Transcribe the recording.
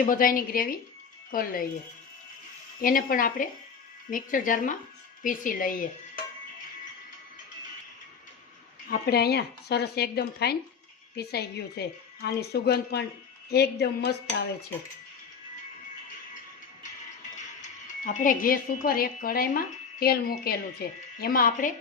બધાની ગ્રેવી કરી લઈએ. એને પણ આપણે મિક્સર જારમાં પીસી લઈએ. આપણે અહીંયા સરસ એકદમ ફાઇન પીસાઈ ગયું છે. આની સુગંધ પણ એકદમ મસ્ત આવે છે. આપણે ગેસ ઉપર એક કઢાઈમાં તેલ મૂકેલું છે, એમાં આપણે